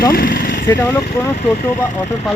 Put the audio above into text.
সেটা হলো কোনো টোটো বা অটোর।